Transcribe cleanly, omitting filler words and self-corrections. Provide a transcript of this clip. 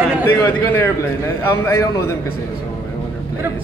Hindi ko na-reply. I don't know them kasi, so I won't reply.